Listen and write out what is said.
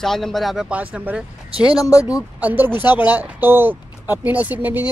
4 number यहाँ पे, 5 number है, 6 नंबर दूध अंदर घुसा पड़ा है, तो अपनी नसीब में भी नहीं।